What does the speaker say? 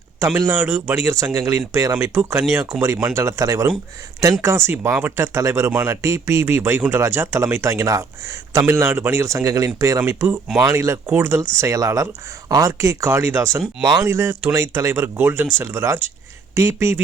தமிழ்நாடு வணிகர் சங்கங்களின் பேரமைப்பு கன்னியாகுமரி மண்டல தலைவரும் தென்காசி மாவட்ட தலைவருமான TPV Vaikundaraja தலைமை தாங்கினார். தமிழ்நாடு வணிகர் சங்கங்களின் பேரமைப்பு மாநில கூடுதல் செயலாளர் RK Kalidasan, மாநில துணைத் தலைவர் கோல்டன் செல்வராஜ், TPV.